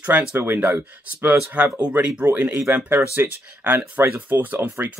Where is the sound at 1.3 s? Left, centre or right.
Right.